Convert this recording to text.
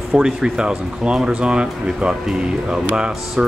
43,000 kilometers on it. We've got the last